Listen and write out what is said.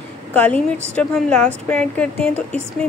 काली मिर्च जब हम लास्ट पे ऐड करते हैं तो इसमें।